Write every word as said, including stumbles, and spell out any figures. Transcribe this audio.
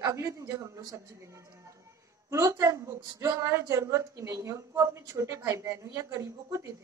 अगले दिन जब हम लोग सब्जी लेने जाएं तो। Clothes and books जो हमारे ज़रूरत की नहीं है उनको अपने छोटे भाई बहनों या गरीबों को दे दें।